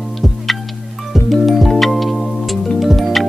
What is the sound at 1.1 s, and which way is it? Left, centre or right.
Music, centre.